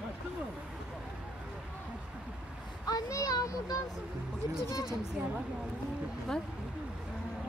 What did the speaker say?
Anne yağmurdan Çekici temizliyor bak. Bak.